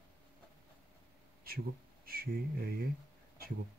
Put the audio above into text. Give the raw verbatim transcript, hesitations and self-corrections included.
제곱 지에이의 제곱.